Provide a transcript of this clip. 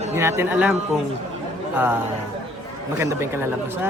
Hindi natin alam kung maganda ba yung kalalabasan.